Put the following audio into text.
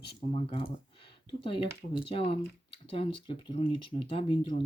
Wspomagały. Tutaj, jak powiedziałam, ten skrypt runiczny Dabin.